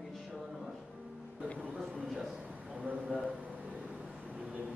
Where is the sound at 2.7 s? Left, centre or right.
Right.